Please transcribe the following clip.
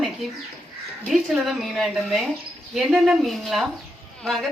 இன்னைக்கு பீச்சில் தான் மீன் வாங்கிட்டு வந்தேன். என்னென்ன மீன்லாம் வாங்க.